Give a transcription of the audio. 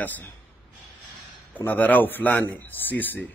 Kuna dharau fulani sisi.